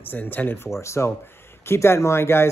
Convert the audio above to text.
It's intended for. So keep that in mind, guys.